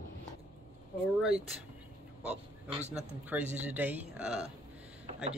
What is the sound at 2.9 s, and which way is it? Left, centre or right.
Speech, centre.